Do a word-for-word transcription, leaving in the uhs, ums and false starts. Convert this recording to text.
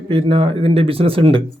പിന്നെ ഇതിന്റെ ബിസിനസ് ഉണ്ട്.